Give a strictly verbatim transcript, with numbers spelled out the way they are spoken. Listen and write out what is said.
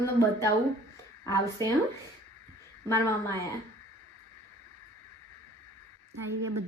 તમને બતાવું, આવશે. હા, મારા મામા આયા. આવી ગયા.